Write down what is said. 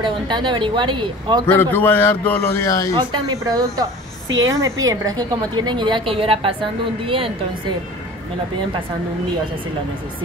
Preguntando, averiguar y optan. Pero tú vas a dejar todos los días ahí. Optan mi producto. Si ellos me piden, pero es que como tienen idea que yo era pasando un día, entonces me lo piden pasando un día, o sea, si lo necesitan.